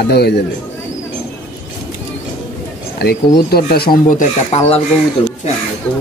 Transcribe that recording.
সাদা হয়ে যাবে। আর এই কবুতরটা সম্ভবত একটা পাল্লার কবুতর, বুঝছেন?